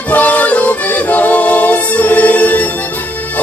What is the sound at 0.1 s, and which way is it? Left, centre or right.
Music, left.